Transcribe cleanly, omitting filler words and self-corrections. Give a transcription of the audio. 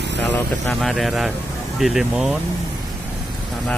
Kalau ke sana daerah Bilimon, sana.